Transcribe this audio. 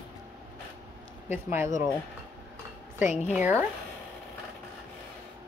With my little thing here.